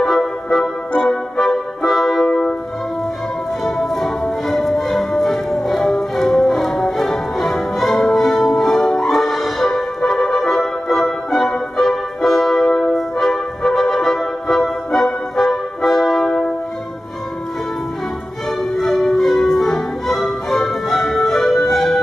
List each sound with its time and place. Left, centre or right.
0.0 s music: centre
0.9 s music: centre
1.5 s music: centre
3.6 s music: centre
18.8 s music: centre